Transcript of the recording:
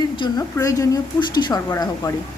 জন্য প্রয়োজনীয় পুষ্টি সরবরাহ করে।